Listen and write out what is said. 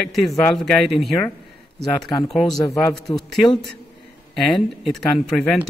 Valve guide in here that can cause the valve to tilt, and it can prevent.